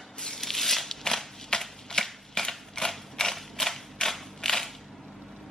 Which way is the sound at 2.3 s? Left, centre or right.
Centre.